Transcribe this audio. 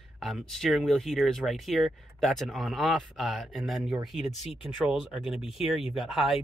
Steering wheel heater is right here. That's an on-off. And then your heated seat controls are going to be here. You've got high,